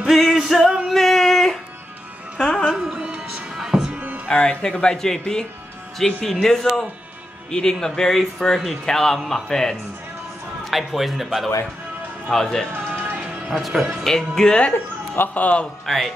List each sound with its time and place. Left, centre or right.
0.1 s music: centre
0.8 s a sound: centre
2.7 s speech: centre
3.5 s music: centre
4.3 s speech: centre
10.6 s a man's voice: centre
12.3 s speech: centre
12.7 s music: right
13.5 s a man's voice: centre
14.0 s speech: centre
15.1 s a man's voice: left
15.8 s a man's voice: centre